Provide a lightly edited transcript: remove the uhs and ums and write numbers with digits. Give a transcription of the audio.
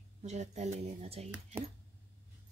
मुझे लगता है ले लेना चाहिए, है ना।